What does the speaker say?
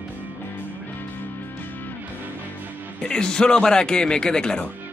Solo para que me quede claro.